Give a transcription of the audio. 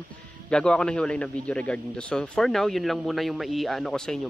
Gagawa ko ng hiwalay na video regarding to. So for now, yun lang muna yung maiano ko sa inyo.